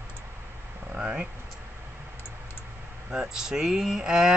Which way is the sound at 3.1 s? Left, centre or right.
Centre.